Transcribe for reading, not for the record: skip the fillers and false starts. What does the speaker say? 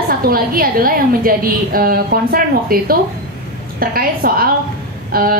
Satu lagi adalah yang menjadi concern waktu itu terkait soal.